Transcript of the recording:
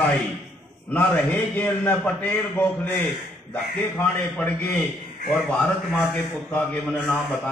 आई ना रहे जेल न पटेल गोखले, धक्के खाने पड़ गए और भारत माँ के पुत्ता के मैंने नाम बता।